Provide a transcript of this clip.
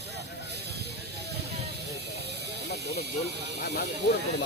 थोडं.